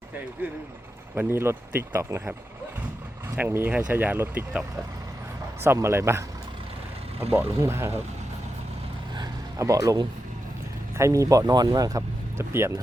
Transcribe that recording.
วันนี้รถ TikTok นะครับ ช่างมีให้ฉายารถ TikTok ครับ ซ่อมอะไรบ้าง เอาเบาะลงมาครับ เอาเบาะลง ใครมีเบาะนอนบ้างครับ จะเปลี่ยน